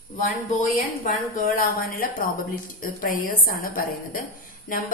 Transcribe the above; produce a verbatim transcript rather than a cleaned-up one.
One boy and one girl ആവാനുള്ള probability pairs ആണ് പറയുന്നത്. നമ്പർ.